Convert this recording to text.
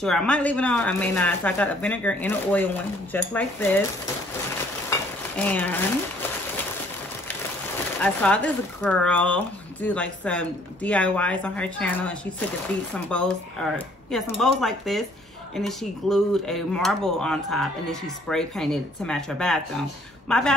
Sure, I might leave it on, I may not. So I got a vinegar and an oil one, just like this. And I saw this girl do like some DIYs on her channel, and she took some bowls, some bowls like this, and then she glued a marble on top, and then she spray painted it to match her bathroom. My